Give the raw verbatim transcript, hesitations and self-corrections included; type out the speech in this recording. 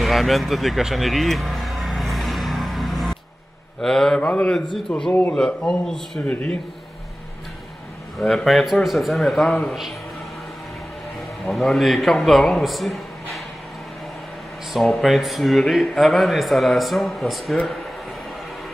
On ramène toutes les cochonneries. Euh, vendredi, toujours le onze février. Euh, peinture septième étage. On a les corderons aussi qui sont peinturés avant l'installation parce que.